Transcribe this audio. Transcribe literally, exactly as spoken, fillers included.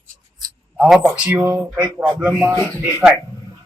આવા પક્ષીઓ કંઈક પ્રોબ્લેમમાં દેખાય.